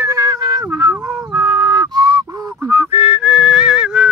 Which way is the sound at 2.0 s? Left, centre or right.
Right.